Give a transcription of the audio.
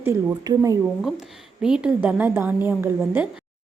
ஒற்றுமை ஓங்கும். வீட்டில் தன தானியங்கள் வந்து.